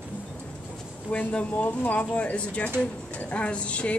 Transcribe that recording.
When the molten lava is ejected, it has a shape.